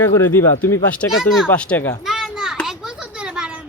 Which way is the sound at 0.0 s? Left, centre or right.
Left.